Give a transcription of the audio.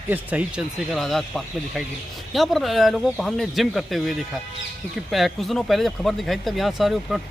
इस शहीद चंद्रशेखर आज़ाद पार्क में दिखाई दे रही। यहाँ पर लोगों को हमने जिम करते हुए देखा है, क्योंकि कुछ दिनों पहले जब खबर दिखाई तब यहाँ सारे उपकरण।